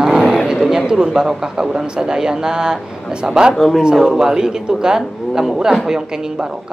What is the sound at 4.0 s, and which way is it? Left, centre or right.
Speech, centre.